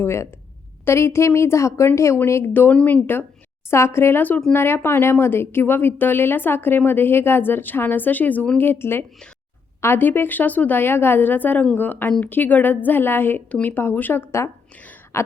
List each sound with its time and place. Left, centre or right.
0.0 s a woman's voice: left
2.1 s a woman's voice: left
2.5 s a woman's voice: left
3.7 s a woman's voice: left
15.1 s a sound: left